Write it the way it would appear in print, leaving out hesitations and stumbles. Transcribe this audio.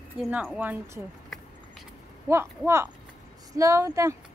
You not want to. Walk, walk. Slow down.